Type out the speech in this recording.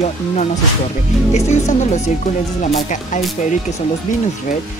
No nos estorbe. Estoy usando los círculos de la marca iFairy, que son los Venus Red.